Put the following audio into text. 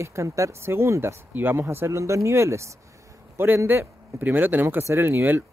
Es cantar segundas y vamos a hacerlo en dos niveles. Por ende, primero tenemos que hacer el nivel